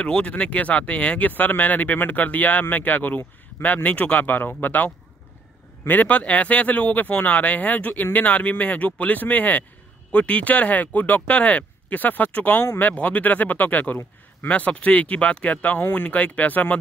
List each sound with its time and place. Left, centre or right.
0.0 s speech: centre